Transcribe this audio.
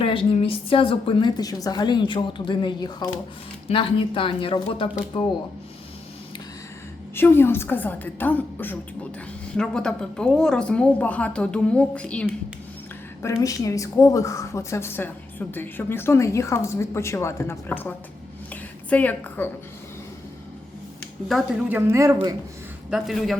Місця зупинити, щоб взагалі нічого туди не їхало. Нагнітання, робота ППО. Що мені вам сказати? Там жуть буде. Робота ППО, розмов багато, думок і переміщення військових, оце все сюди, щоб ніхто не їхав відпочивати, наприклад. Це як дати людям нерви, дати людям.